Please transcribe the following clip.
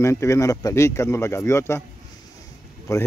Vienen los pelícanos, las gaviotas. Por